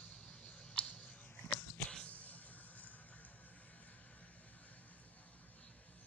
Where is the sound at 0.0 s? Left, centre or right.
Left.